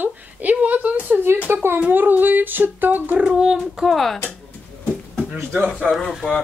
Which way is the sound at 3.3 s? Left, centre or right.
Centre.